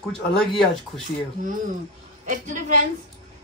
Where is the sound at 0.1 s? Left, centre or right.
Centre.